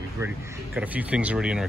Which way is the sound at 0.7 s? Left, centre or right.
Centre.